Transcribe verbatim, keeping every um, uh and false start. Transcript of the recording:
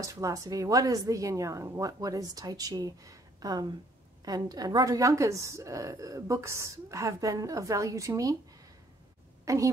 Philosophy? What is the yin yang? What what is Tai Chi? Um, and, and Roger Jahnke's uh, books have been of value to me. And he